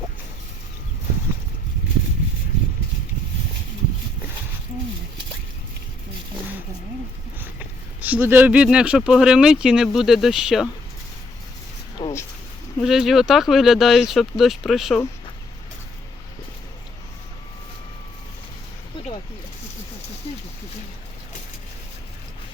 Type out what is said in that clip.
Буде обідно, якщо погримить і не буде доща. Вже ж його так виглядають, щоб дощ пройшов. Ну, давайте я тут посиджу сюди.